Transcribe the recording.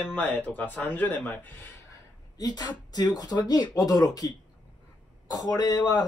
年前とか30年前いたっていうことに驚き。これは。